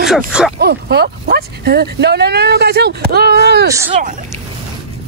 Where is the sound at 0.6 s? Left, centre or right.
Right.